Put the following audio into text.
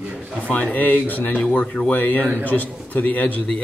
You find eggs, and then you work your way in just to the edge of the